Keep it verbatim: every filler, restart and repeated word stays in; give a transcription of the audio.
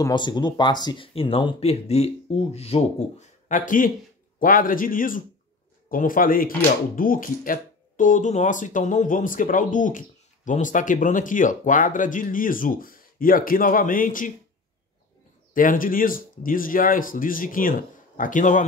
Tomar o segundo passe e não perder o jogo. Aqui, quadra de liso. Como eu falei aqui, ó, o duque é todo nosso, então não vamos quebrar o duque. Vamos estar quebrando aqui, ó, quadra de liso. E aqui novamente, terno de liso, liso de ás, liso de quina. Aqui novamente.